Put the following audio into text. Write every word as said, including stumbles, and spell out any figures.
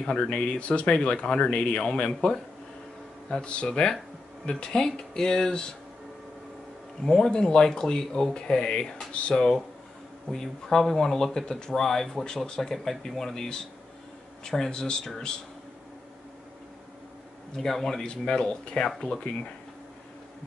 hundred eighty. So this may be like a hundred eighty ohm input. That's so that the tank is more than likely okay. So we probably want to look at the drive, which looks like it might be one of these transistors. You got one of these metal capped looking